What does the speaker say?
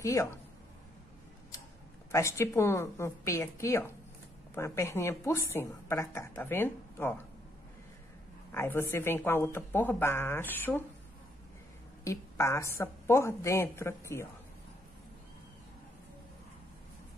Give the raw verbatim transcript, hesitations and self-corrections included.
Aqui, ó. Faz tipo um, um P aqui, ó. Põe a perninha por cima, pra cá, tá vendo? Ó. Aí, você vem com a outra por baixo e passa por dentro aqui, ó.